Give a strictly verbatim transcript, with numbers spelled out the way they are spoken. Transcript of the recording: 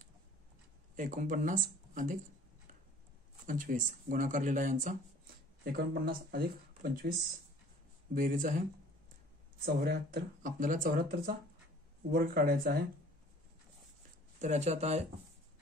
एकोणपन्नास अधिक पंचवीस गुणाकार लिहिला यांचा. एकोणपन्नास अधिक पंचवीस बेरीज आहे चौऱ्याहत्तर. आपल्याला चौऱ्याहत्तरचा वर्ग काढायचा आहे. तर याच्यात आहे.